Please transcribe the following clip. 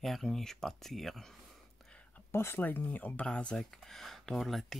Jarní špacír. A poslední obrázek tohohle.